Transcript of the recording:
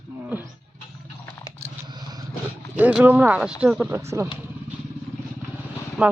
এগুলো আমরা 250 টাকা করে রাখছিলাম।